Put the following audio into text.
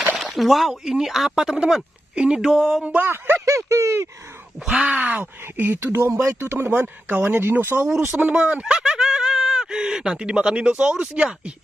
Wow, ini apa teman-teman? Ini domba. Wow, itu domba itu teman-teman. Kawannya dinosaurus teman-teman. Nanti dimakan dinosaurus dia. Ih,